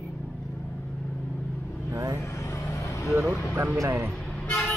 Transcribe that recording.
Đấy, đưa nốt cục căn bên này này.